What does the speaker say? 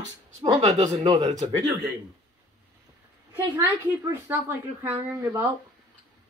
Small man doesn't know that it's a video game. Okay, can I keep your stuff like your crown and your belt?